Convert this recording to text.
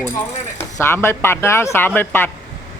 สามใบปัดนะครับสามใบปัด